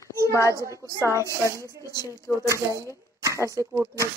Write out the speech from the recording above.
बाजरे को साफ करिए, इसके छिलके उतर जाएंगे ऐसे कूटने से।